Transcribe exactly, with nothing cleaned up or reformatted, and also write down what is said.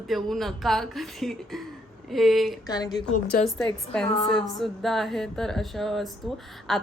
देऊ नका कधी हे. कारण की खूप जास्त एक्सपेन्सिव्ह सुद्धा आहे. तर अशा वस्तू.